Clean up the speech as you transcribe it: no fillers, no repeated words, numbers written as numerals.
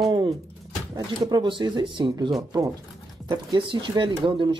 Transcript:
Uma dica pra vocês aí simples, ó. Pronto. Até porque se estiver ligando e não